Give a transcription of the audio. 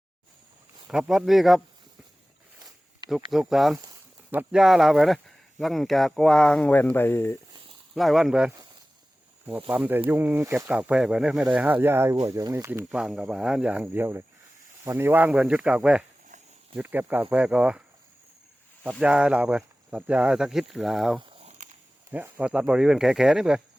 ครับวัดนี้ครับ ทุกสาร รัดยาลาไปนะหลังจากวางเว้นไป ไล่วันไป หัวปั๊มแต่ยุ่งเก็บกากแพไปนะไม่ได้ห้ายาให้วัวช่วงนี้กินฟางกับอาหารอย่างเดียวเลย วันนี้ว่างเบือนหยุดกากแพ หยุดเก็บกากแพก็ ตัดยาลาไปตัดยาสักฮิตลาว เนี่ยก็ตัดบริเวณแขนนี่ไป